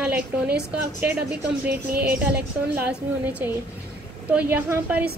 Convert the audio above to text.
Electron है, इसका octet अभी कंप्लीट नहीं है, 8 इलेक्ट्रॉन लाजमी होने चाहिए। तो यहाँ पर इस